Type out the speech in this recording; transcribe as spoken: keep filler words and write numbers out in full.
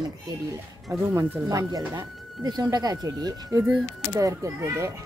எனக்கு தெரியல. அதுவும் மஞ்சள் தான். மஞ்சள் தான். இது சுண்டக்காய் செடி. எது? இதோ இருக்கிறது இது.